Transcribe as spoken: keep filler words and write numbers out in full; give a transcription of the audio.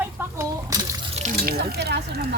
Ay, pako. Isang piraso naman.